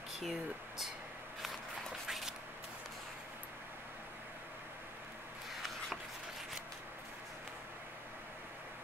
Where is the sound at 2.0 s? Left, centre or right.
Centre.